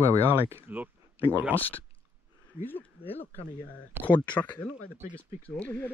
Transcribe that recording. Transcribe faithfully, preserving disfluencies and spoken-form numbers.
Where we are, like, Look. I think we're lost. These look, they look kind of, uh, Quad track. They look like the biggest peaks over here.